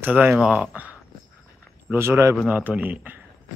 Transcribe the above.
ただいま路上ライブの後に。